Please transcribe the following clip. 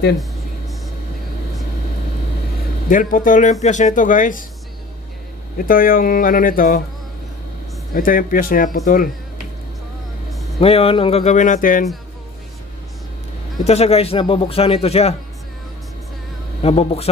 Dahil putol yung fuse nito guys. Ito yung ano nito. Ito yung fuse niya, putol. Ngayon, ang gagawin natin, ito siya guys, nabubuksan ito siya. Nabubuksan.